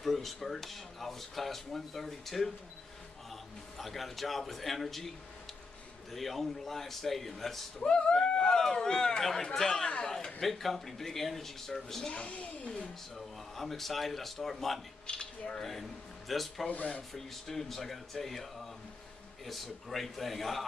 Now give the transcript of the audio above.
Bruce Burch. I was class 132. I got a job with Entergy. They own Reliant Stadium. That's the one thing that I tell everybody. Big company, big energy services company. So I'm excited. I start Monday. Yeah. And this program for you students, I got to tell you, it's a great thing.